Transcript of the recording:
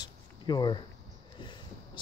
Your